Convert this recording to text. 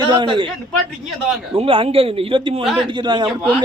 நிப்பாட்டிருக்கீங்க, இந்த வாங்க. உங்க அங்கே 23 டிக்கெட் வாங்க.